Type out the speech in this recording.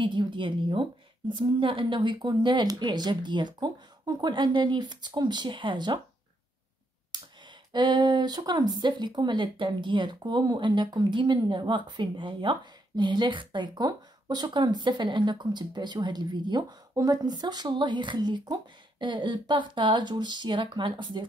الفيديو ديال اليوم، نتمنى انه يكون نال الإعجاب ديالكم ونكون انني فدتكم بشي حاجة. شكرا بزاف لكم على الدعم ديالكم وانكم ديما واقفين معايا، لهلا يخطيكم. وشكرا بزاف على انكم تبعتوا هذا الفيديو، وما تنساوش الله يخليكم ال partage والاشتراك مع الأصدقاء.